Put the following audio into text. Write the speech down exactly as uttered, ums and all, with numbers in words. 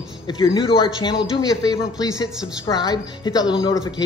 If you're new to our channel, do me a favor and please hit subscribe, hit that little notification.